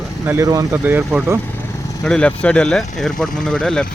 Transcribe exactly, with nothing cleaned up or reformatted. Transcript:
ನಲ್ಲಿರುವಂಥದ್ದು airport. ನೋಡಿ, left ಸೈಡಲ್ಲೇ, airport ಮುಂದುಗಡೆ left.